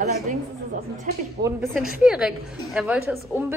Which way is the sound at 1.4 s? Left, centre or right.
Centre.